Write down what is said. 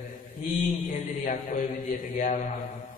හීන් කෙඳිරියක් ඔය විදියට ගෑවහම.